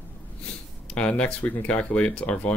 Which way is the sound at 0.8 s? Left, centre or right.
Centre.